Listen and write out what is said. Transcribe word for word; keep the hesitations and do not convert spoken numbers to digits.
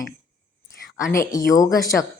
અને યોગ શક્તિ.